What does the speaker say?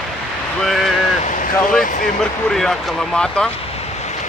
В столиці Меркурія Каламата.